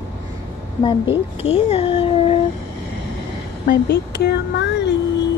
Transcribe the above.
My big girl. My big girl Molly.